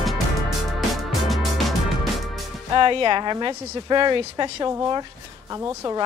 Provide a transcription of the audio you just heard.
Yeah, Hermès is a very special horse. I'm also